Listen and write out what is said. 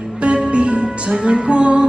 不必在眼光。